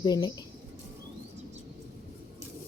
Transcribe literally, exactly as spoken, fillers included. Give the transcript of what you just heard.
అయిపోయినాయి.